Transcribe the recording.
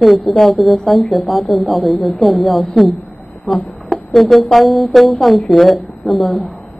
可以知道这个三学八正道的一个重要性啊。所以这三增上学，那么。